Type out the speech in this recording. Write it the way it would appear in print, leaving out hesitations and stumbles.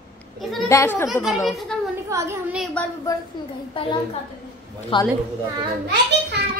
Dash कर दो। गर्मी खत्म होने के आगे हमने एक बार भी बर्फ नहीं खाई, पहले हम खाते थे। खा ले। मैं भी खा।